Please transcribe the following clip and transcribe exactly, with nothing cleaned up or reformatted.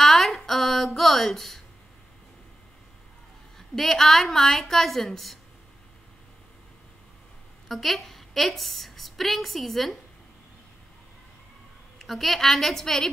Are uh, girls. They are my cousins. Okay, it's spring season. Okay, and it's very